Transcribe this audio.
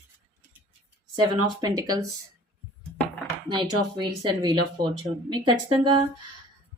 Seven of Pentacles, Knight of Wheels and Wheel of Fortune. మీకు ఖచ్చితంగా.